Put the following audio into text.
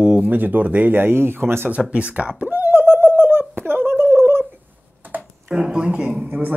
O medidor dele aí começa a piscar. Blinking. It was.